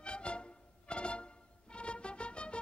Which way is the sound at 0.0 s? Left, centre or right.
Left.